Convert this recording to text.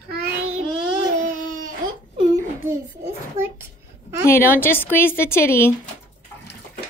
This is what. Hey, don't just squeeze the titty.